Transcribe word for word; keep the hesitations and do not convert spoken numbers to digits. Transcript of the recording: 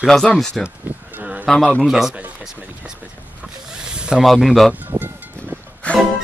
Biraz daha mı istiyorsun? Tamam, al bunu da al. Kesmedi, kesmedi, kesmedi. Tamam, al bunu da al.